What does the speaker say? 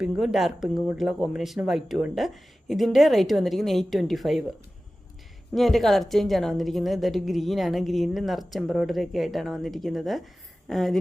പിങ്കും ഡാർക്ക് പിങ്കും കൂട്ടുള്ള കോമ്പിനേഷൻ വൈറ്റും ഉണ്ട്. ഇതിന്റെ റേറ്റ് വന്നിരിക്കുന്നത് 825. ഇനി അതിന്റെ കളർ ചേഞ്ചാണ് വന്നിരിക്കുന്നത്. ഇതൊരു ഗ്രീനാണ്. ഗ്രീനിൽ നിറച്ച് എംബ്രോയ്ഡറി ഒക്കെ ആയിട്ടാണ് വന്നിരിക്കുന്നത്.